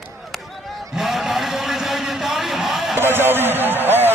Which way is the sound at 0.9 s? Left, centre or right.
Centre.